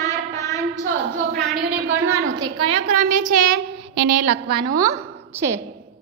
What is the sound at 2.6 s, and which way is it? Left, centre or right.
A woman's voice, right.